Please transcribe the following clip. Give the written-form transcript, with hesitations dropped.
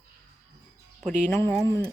พอดีน้องๆมัน